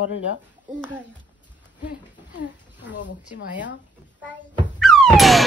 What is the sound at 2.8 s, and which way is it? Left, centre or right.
Speech, left.